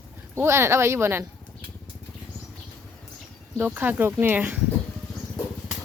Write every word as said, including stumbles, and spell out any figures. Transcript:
อู้อันนั้นเอาไว้อยู่บ่นั่น ดกคักดกเนี่ย